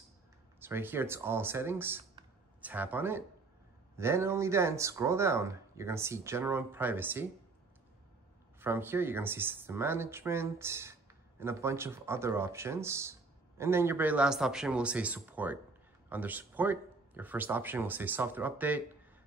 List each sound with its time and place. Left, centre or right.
0.6 s speech: centre
8.5 s speech: centre